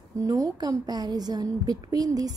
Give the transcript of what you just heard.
No comparison between the